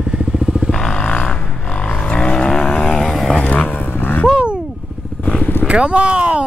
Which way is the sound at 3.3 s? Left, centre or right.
Left.